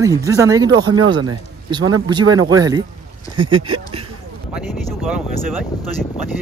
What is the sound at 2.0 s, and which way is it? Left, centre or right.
A man's voice, centre.